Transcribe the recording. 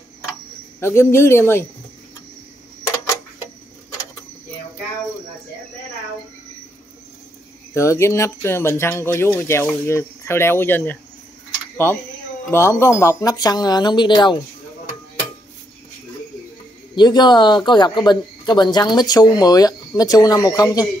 Nó kiếm dưới đi em ơi. Trèo cao là sẽ té đau. Tựa kiếm nắp bình xăng cô chú trèo theo leo ở trên kìa. Bổm có con bọc nắp xăng nó không biết đi đâu. Dưới có gặp cái bình xăng Mitsu 10 á, Mitsu 510 chứ.